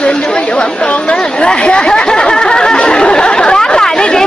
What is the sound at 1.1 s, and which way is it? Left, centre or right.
Speech, left.